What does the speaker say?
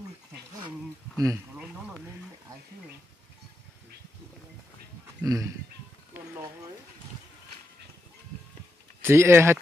Txiv es hais.